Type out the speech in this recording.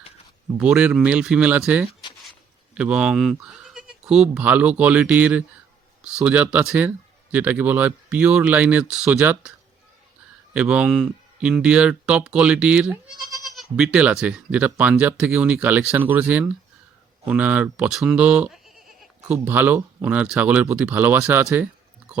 বোরের male female আছে এবং খুব ভালো কোয়ালিটির সোজাত আছে, যেটাকে বলা হয় পিওর লাইনের সোজাত, এবং ইন্ডিয়ার টপ কোয়ালিটির বিটেল আছে, যেটা পাঞ্জাব থেকে উনি কালেকশান করেছেন। ওনার পছন্দ খুব ভালো, ওনার ছাগলের প্রতি ভালোবাসা আছে।